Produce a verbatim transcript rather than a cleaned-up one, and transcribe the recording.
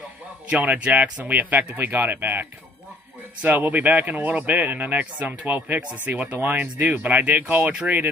Jonah Jackson. We effectively got it back. So we'll be back in a little bit in the next um, twelve picks to see what the Lions do. But I did call a trade.